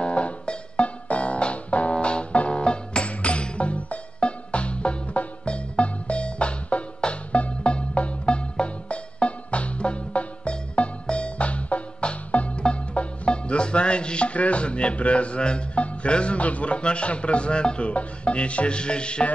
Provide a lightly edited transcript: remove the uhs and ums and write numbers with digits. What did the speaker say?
Dostałem dziś prezent, nie prezent. Prezent odwrotnością prezentu. Nie cieszy się?